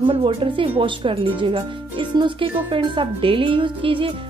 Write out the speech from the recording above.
Water से wash कर लीजिएगा। इस नुस्खे को फ्रेंड्स आप डेली यूज कीजिए।